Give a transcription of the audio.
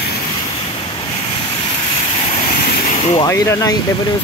Oh, air dah naik daripada